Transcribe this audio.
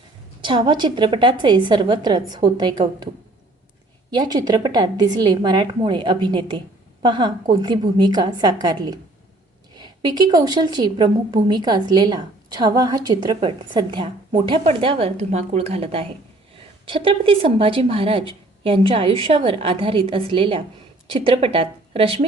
छावा चित्रपटाचे सर्वत्रच होतंय कौतुक. या चित्रपटात दिसले मराठमोळे अभिनेते, पहा कोणती भूमिका साकारली. विकी कौशलची प्रमुख भूमिका असलेला छावा हा चित्रपट सध्या मोठ्या पडद्यावर धुमाकूळ घालत आहे. छत्रपती संभाजी महाराज यांच्या आयुष्यावर आधारित असलेल्या चित्रपटात रश्मी.